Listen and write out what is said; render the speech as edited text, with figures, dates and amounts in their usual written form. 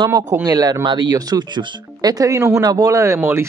Vamos con el Armadillosuchus. Este dino es una bola de demolición.